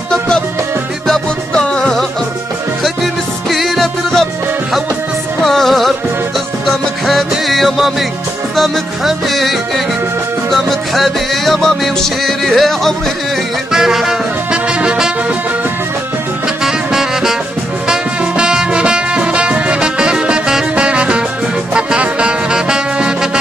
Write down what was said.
طب في باب الدار، خدي مسكينة ترغب حاول تصغر، تصدمك حامي يا مامي، صدمك حامي، صدمك حامي يا مامي وشيري عمري.